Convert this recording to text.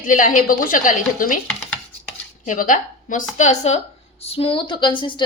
घेतलेलं आहे, बघू शकाल इथे तुम्ही. हे बघा, मस्त असं स्मूथ कन्सिस्टन्सी.